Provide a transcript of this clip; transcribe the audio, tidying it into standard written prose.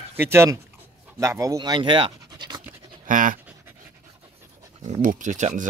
Cái chân đạp vào bụng anh thế à? Hả? Bụp cho trận.